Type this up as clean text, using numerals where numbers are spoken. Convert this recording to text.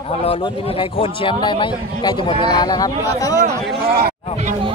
เอารอลุ้นจะมีใครโค่นแชมป์ได้ไหมใกล้จะหมดเวลาแล้วครับ